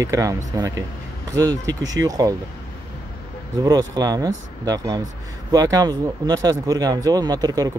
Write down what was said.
Kiramiz, manakay. Qizil текущий yo'qoldi. Сброс qilamiz, да qilamiz. Bu akamiz u narsasini ko'rganimiz yo'q, motor коробка.